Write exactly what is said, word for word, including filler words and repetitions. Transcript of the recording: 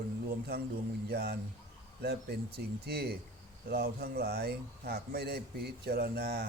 รวมทั้งดวงวิญญาณ และเป็นสิ่งที่เราทั้งหลายหากไม่ได้พิจารณา